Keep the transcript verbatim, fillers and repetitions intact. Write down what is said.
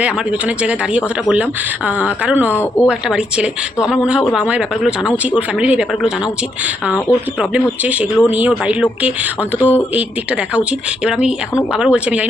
আমার বিবেচনার জায়গায় দাঁড়িয়ে কথাটা বললাম, কারণ ও একটা বাড়ির ছেলে, তো আমার মনে হয় ওর বাবা মায়ের ব্যাপারগুলো জানা উচিত, ওর ফ্যামিলির এই ব্যাপারগুলো জানা উচিত, ওর কী প্রবলেম হচ্ছে সেগুলো নিয়ে ওর বাড়ির লোককে অন্তত এই দিকটা দেখা উচিত। এবার আমি এখনও আবারও বলছি, আমি জানি।